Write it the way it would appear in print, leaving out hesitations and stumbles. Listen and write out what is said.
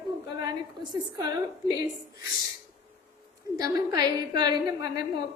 મોકલવાની કોશિશ કરો પ્લીઝ. તમે કંઈ બી કરીને મને.